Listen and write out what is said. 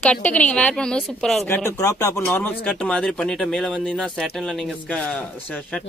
ஸ்கர்ட்டுக்கு நீங்க வேர் பண்ணும்போது சூப்பரா இருக்கும். Skirt crop top normal skirt மாதிரி பண்ணிட்டு மேல வந்தீங்கன்னா சாட்டன்ல நீங்க ஷர்ட்.